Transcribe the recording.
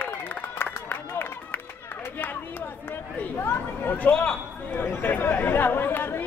Juegue arriba siempre. Ochoa. Mira, juegue arriba.